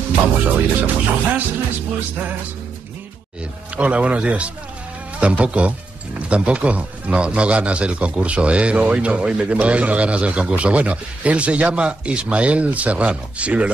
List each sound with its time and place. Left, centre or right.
0.5 s speech: right
3.7 s speech: right